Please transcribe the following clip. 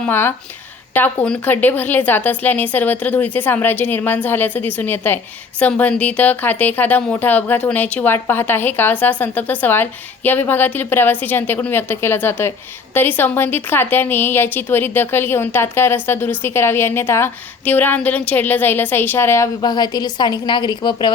टाकून खड्डे भरले जात असल्याने सर्वत्र धुळीचे साम्राज्य निर्माण झाल्याचं दिसून येत आहे. संबंधित खाते एखादा मोठा अपघात होण्याची वाट पाहत आहे का, असा संतप्त सवाल या विभागातील प्रवासी जनतेकडून व्यक्त केला जातोय. तरी संबंधित खात्याने याची त्वरित दखल घेऊन तात्काळ रस्ता दुरुस्ती करावी, अन्यथा तीव्र आंदोलन छेडलं जाईल, असा इशारा या विभागातील स्थानिक नागरिक व प्रवासी.